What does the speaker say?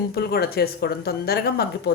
Simple కూడా చేసుకోవడం, తొందరగా మగ్గిపోతుంది.